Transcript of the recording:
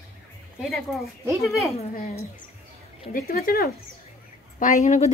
এই দেখো, এইটাতে? হ্যাঁ, দেখতে পাচ্ছ না? পায়খানা।